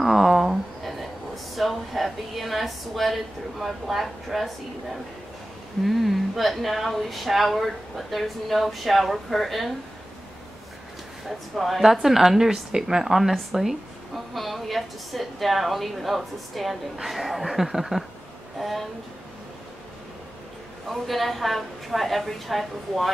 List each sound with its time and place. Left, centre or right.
0.0 s a sound: centre
5.9 s a woman's voice: centre
11.2 s a woman's voice: centre
20.9 s a woman's voice: centre